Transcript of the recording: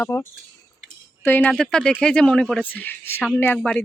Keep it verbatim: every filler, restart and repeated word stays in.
তো এনাদেরটা দেখেই যে মনে পড়েছে, সামনে এক বাড়ি।